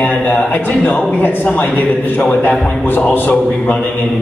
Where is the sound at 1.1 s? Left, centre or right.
Left.